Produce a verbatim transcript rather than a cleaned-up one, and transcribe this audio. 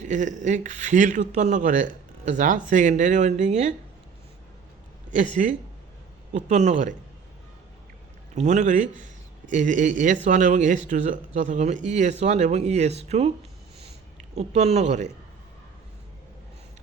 Field উৎপন্ন করে, যা সেকেন্ডারি ওয়াইন্ডিংয়ে এসি উৎপন্ন করে। মনে করি এই এই এস ওয়ান এবং এস টু যথাক্রমে ইএস ওয়ান এবং ইএস টু উৎপন্ন করে।